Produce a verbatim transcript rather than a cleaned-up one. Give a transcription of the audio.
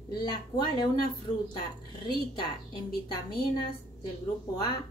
La cual es una fruta rica en vitaminas del grupo A.